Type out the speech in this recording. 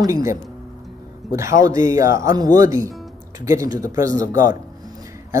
Them with how they are unworthy to get into the presence of God. And